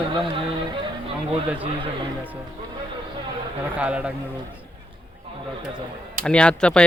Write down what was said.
सगळं म्हणजे आंघोळ त्याची, सगळं म्हणजे असं त्याला खायला टाकणं रोज खुराक त्याचा. आणि आजचा.